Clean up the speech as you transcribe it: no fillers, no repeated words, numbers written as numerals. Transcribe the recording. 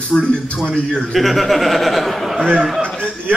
Fruity in 20 years. I mean, you